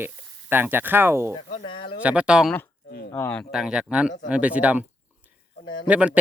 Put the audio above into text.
ต่างจากข้าว จากข้าวนาเลย สัมปะตองเนาะ อ๋อต่างจากนั้นมันเป็นสีดำ ข้าวนา เม็ดมัน